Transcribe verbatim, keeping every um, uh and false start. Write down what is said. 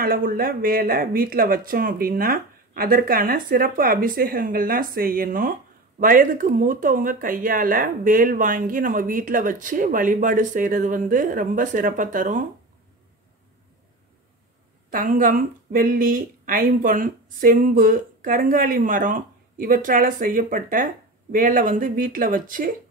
அளவுள்ள வேலை வீட்டில் வச்சோம் அப்படின்னா அதற்கான சிறப்பு அபிஷேகங்கள்லாம் செய்யணும். வயதுக்கு மூத்தவங்க கையால் வேல் வாங்கி நம்ம வீட்டில் வச்சு வழிபாடு செய்கிறது வந்து ரொம்ப சிறப்பாக தரும். தங்கம், வெள்ளி, ஐம்பொன், செம்பு, கருங்காலி மரம் இவற்றால் செய்யப்பட்ட வேலை வந்து வீட்டில் வச்சு.